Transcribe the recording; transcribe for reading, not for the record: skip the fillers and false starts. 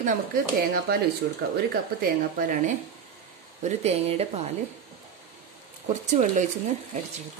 നമുക്ക് തേങ്ങാപ്പാൽ ഒഴിച്ചു കൊടുക്കാം. 1 കപ്പ് തേങ്ങാപ്പാലാണ്. ഒരു തേങ്ങയുടെ പാല് കുറച്ച് വെള്ളം ഒഴിച്ചൊന്ന് അടിച്ചെടുക്കാം.